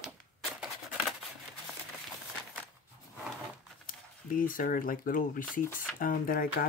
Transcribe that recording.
These are like little receipts that I got.